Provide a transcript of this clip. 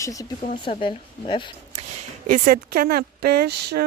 Je sais plus comment ça s'appelle, bref. Et cette canne à pêche,